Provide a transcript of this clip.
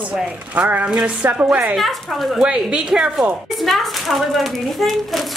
Away. All right, I'm going to step away. This mask probably won't. Wait, be careful. This mask probably won't do anything, but it's